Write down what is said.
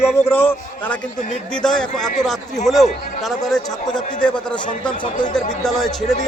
অভিভাবকরাও তারা কিন্তু নির্দ্বিধায় এখন এত রাত্রি হলেও তারা তাদের ছাত্রছাত্রীদের বা তারা সন্তান সন্ততিদের বিদ্যালয়ে ছেড়ে দিয়ে।